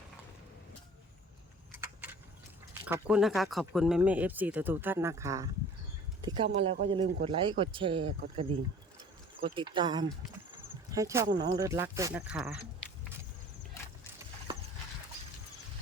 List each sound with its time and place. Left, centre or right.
2.8 s speech: centre